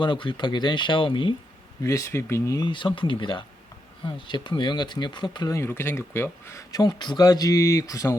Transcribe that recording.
이번에 구입하게 된 샤오미 USB 미니 선풍기입니다. 제품 외형 같은 경우 프로펠러는 이렇게 생겼고요. 총 두 가지 구성.